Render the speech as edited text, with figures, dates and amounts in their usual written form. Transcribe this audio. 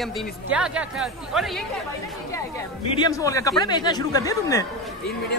क्या क्या क्या? अरे ये क्या है भाई, क्या है, क्या है? मीडियम स्मॉल का कपड़े बेचना शुरू कर दिया तुमने? 3 मीडियम।